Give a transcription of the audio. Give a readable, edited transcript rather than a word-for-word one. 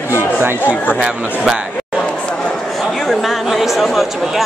Thank you for having us back. You remind me so much of a guy.